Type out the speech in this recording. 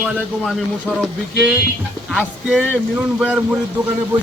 আলাইকুম, আমি মোশাররফ বিকে। আজকে মিলন ভাইয়ের মুড়ির দোকানে বসে।